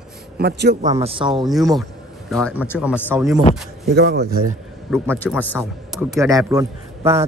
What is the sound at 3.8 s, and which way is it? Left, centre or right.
Speech, right.